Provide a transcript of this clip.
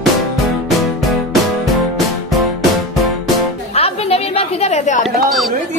आप भी नवीन किधर रहते हैं आप?